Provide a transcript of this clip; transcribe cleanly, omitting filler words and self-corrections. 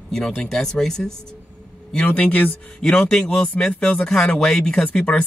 You don't think that's racist? You don't think Will Smith feels a kind of way because people are